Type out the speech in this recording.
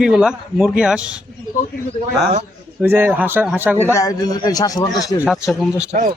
মুরগিগুলা, মুরগি হাঁস, ওই যে হাঁসাগুলা 750 টাকা। 750 টাকা।